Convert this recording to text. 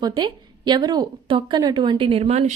ఎవరు తొక్కనటువంటి నిర్మానుష్య.